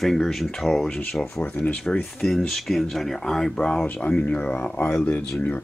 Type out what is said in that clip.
Fingers and toes and so forth, and there's very thin skins on your eyebrows, I mean your eyelids and your